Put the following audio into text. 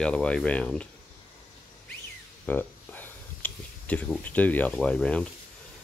The other way round, but it's difficult to do the other way round.